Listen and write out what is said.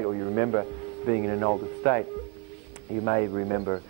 Or you remember being in an old estate, you may remember